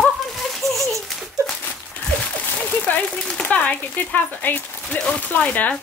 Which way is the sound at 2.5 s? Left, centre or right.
Left.